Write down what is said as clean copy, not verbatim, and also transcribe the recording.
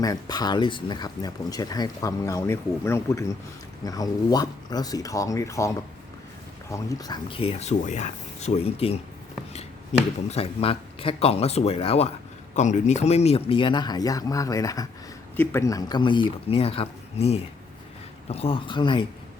Man Paris นะครับเนี่ยผมเช็ดให้ความเงานี่หูไม่ต้องพูดถึงเงาวับแล้วสีทองนี่ทองแบบ ทอง 23K สวยอะสวยจริงๆ นี่เดี๋ยวผมใส่มาแค่กล่องก็สวยแล้วอะกล่องเดี๋ยวนี้เขาไม่มีแบบนี้นะหายากมากเลยนะ ที่เป็นหนังกำมะหยี่แบบเนี้ยครับ นี่ แล้วก็ข้างใน